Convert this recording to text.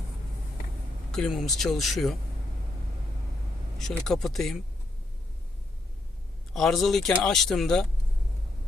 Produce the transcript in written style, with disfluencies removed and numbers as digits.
Klimamız çalışıyor. Şöyle kapatayım. Arızalıyken açtığımda.